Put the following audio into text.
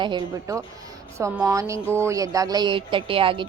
ಹೇಳಿಬಿಟ್ಟು. So morning ಎದ್ದಾಗಲೇ 8:30 ಆಗಿತ್ತು.